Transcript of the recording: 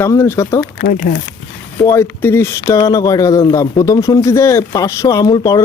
দাম জানিস কত? 35 টাকা না কয় টাকা দাম। প্রথম শুনছি যে 500 আমুল পাউডার।